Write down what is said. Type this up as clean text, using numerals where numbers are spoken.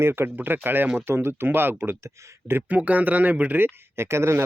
ನೀರು ಕಟ್ಬಿಟ್ರೆ ಕಳೆ ಮತ್ತೊಂದು ತುಂಬ ಆಗ್ಬಿಡುತ್ತೆ. ಡ್ರಿಪ್ ಮುಖಾಂತರನೇ ಬಿಡಿರಿ, ಯಾಕಂದರೆ.